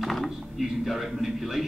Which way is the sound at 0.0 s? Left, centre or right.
Centre.